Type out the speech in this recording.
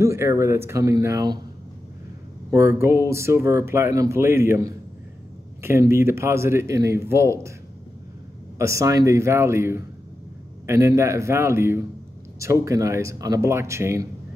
New era that's coming now, where gold, silver, platinum, palladium can be deposited in a vault, assigned a value, and then that value tokenized on a blockchain.